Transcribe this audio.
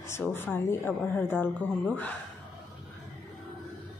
So finally अब अरहर दाल को हम लोग।